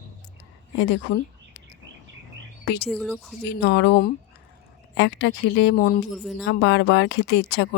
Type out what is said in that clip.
এই দেখুন, পিঠেগুলো খুবই নরম, একটা খেলে মন ভরবে না, বারবার খেতে ইচ্ছা করবে।